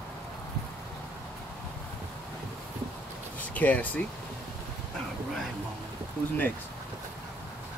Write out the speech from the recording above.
It's Cassie. All right, Mama. Who's next?